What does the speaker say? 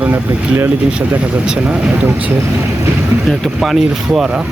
আপনি ক্লিয়ারলি জিনিসটা দেখা যাচ্ছে না। এটা হচ্ছে একটা পানির ফোয়ারা।